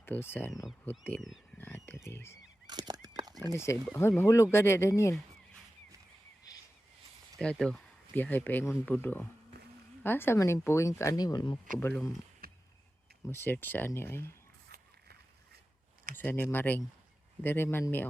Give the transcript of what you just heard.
Tusan og hotel na diri. Ano sa hoy, mahulog ka di, Daniel. Tato, biyahe pa ingon budo. Asa man ning puwing ka ani, wala mo kabalo mo search sa ani ay. Asa ni Maring? Dire man mi.